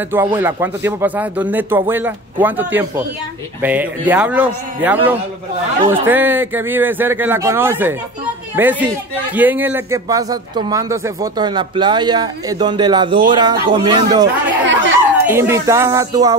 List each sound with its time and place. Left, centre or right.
0.1 s a man's voice: centre
14.7 s speech: right
15.2 s a man's voice: centre